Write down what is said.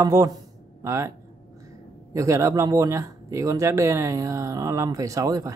5V. Đấy. Điều khiển âm 5V nhá. Thì con ZD này nó 5,6 thì phải.